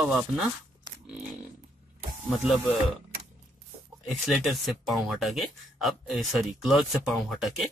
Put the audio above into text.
अब अपना मतलब एक्सलेटर से पाँव हटा के, अब सॉरी क्लच से पाँव हटा के।